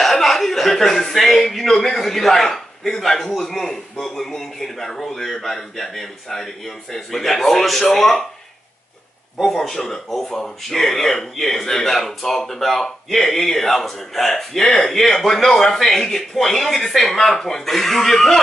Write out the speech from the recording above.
I give you that. Because the same, you know, niggas would be like, well, who is Moon? But when Moon came to Battle Roller, everybody was goddamn excited. You know what I'm saying? So but did Roller show up? Both of them showed up. Both of them showed up. Yeah. Was that battle talked about? Yeah. That was impactful. Yeah, but no, I'm saying he get points. He don't get the same amount of points, but he do get points.